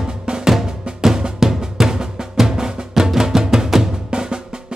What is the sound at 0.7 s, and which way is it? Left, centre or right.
Music, right.